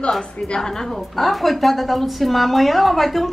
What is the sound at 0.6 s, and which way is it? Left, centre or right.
A woman's voice, centre.